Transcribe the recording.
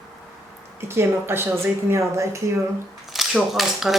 2 yemek kaşığı zeytinyağı da ekliyorum. Çok az karabiber.